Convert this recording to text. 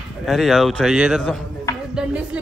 अरे यार ऊंचाई है इधर तो। डंडे।